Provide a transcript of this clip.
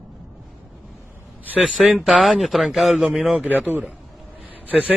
60 años trancado el dominó, criatura. 60.